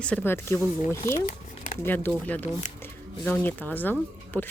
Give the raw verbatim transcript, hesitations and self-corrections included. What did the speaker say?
Серветки вологі для догляду за унітазом.